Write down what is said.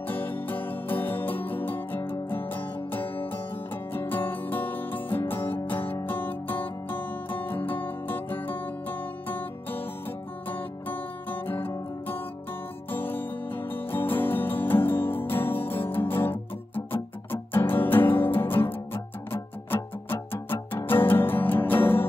(no speech)